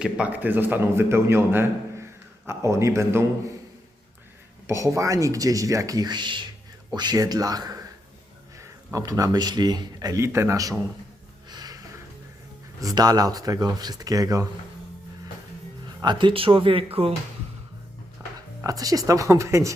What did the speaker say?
Pakty zostaną wypełnione, a oni będą pochowani gdzieś w jakichś osiedlach. Mam tu na myśli elitę naszą. Z dala od tego wszystkiego. A ty, człowieku, a co się z tobą będzie?